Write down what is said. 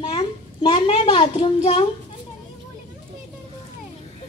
Ma'am, मैं bathroom जाऊं?